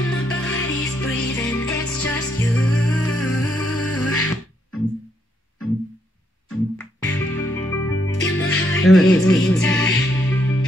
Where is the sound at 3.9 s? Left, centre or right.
Left.